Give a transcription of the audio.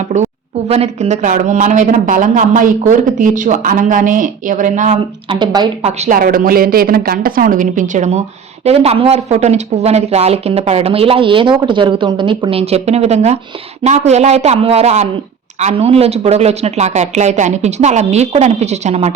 పువ్వు అనేది కిందకి రావడము, మనం ఏదైనా బలంగా అమ్మ ఈ కోరిక తీర్చు అనగానే ఎవరైనా అంటే బయట పక్షులు అరవడము, లేదంటే ఏదైనా గంట సౌండ్ వినిపించడము, లేదంటే అమ్మవారి ఫోటో నుంచి పువ్వు అనేది రాలి కింద పడడము, ఇలా ఏదో ఒకటి జరుగుతూ ఉంటుంది. ఇప్పుడు నేను చెప్పిన విధంగా నాకు ఎలా అయితే అమ్మవారు ఆ నూనెలోంచి బుడగలు వచ్చినట్లు నాకు ఎట్లా అయితే అనిపించిందో అలా మీకు కూడా అనిపించవచ్చు అనమాట.